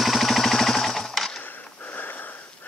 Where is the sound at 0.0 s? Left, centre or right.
Centre.